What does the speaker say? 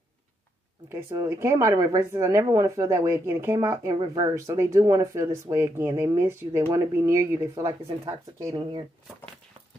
Okay, so it came out in reverse. It says, I never want to feel that way again. It came out in reverse. So they do want to feel this way again. They miss you. They want to be near you. They feel like it's intoxicating here.